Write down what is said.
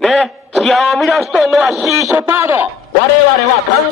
ね、治安を乱しとんのはシーシェパード。我々は。